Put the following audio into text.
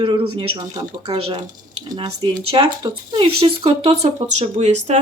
Również Wam tam pokażę na zdjęciach. No i wszystko to, co potrzebuję.